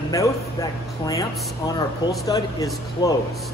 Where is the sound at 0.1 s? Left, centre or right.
Centre.